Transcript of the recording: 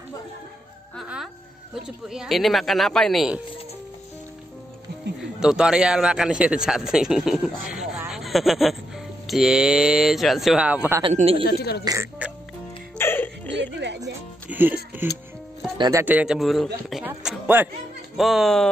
Heeh. Mbok jupuk ya. Ini makan apa ini? Tutorial makan sayur cacing. Cie, suatu apa nih? Jadi kalau gitu. Lihat mbaknya. Nanti ada yang cemburu. Wah. Oh.